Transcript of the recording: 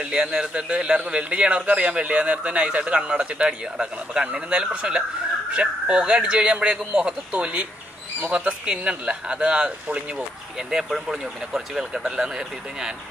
Weld ചെയ്യാൻ നേരത്തിട്ട് എല്ലാവർക്കും weld ചെയ്യണവർക്ക് അറിയാം, വെൽഡ് ചെയ്യാൻ നേരത്തെ നൈസായിട്ട് കണ്ണടച്ചിട്ട് അടക്കണം. അപ്പോൾ കണ്ണിന് എന്തായാലും പ്രശ്നമില്ല. പക്ഷെ പുക അടിച്ചു കഴിയുമ്പോഴേക്കും മുഖത്തെ തൊലി, മുഖത്തെ സ്കിന്നുണ്ടല്ലോ, അത് പൊളിഞ്ഞു പോകും. എന്റെ എപ്പോഴും പൊളിഞ്ഞു പോകും. പിന്നെ കുറച്ച് വെളുക്കട്ടല്ല എന്ന് കരുതിയിട്ട് ഞാൻ